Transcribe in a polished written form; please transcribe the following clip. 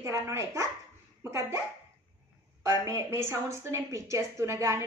කරන්න ඕන එකක් මොකද්ද? මේ සවුන්ඩ්ස් තුනෙන් පික්චර්ස් තුන ගන්න.